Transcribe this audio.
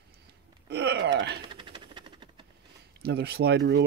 Ugh. Another slide ruler.